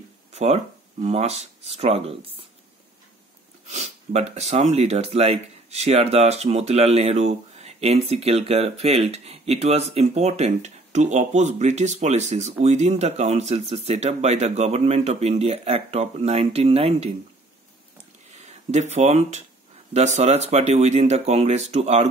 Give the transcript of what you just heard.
For mass struggles. But some leaders like C.R. Das, Motilal Nehru, N.C. Kelkar felt it was important to oppose British policies within the councils set up by the Government of India Act of 1919. They formed the Swaraj Party within the Congress to argue